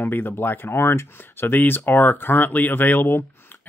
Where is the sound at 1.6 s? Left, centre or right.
Left.